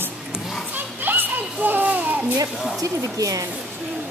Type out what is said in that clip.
Yep, he did it again.